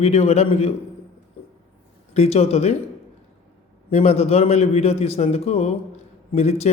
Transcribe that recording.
Video కూడా మీకు reach అవుతుంది. మేము అంత దూరం వెళ్ళి వీడియో తీసినందుకు మీరు ఇచ్చే.